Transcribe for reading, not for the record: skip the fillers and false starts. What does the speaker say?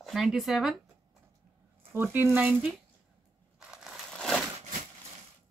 97, 1490.